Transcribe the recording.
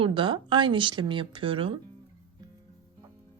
Burada aynı işlemi yapıyorum.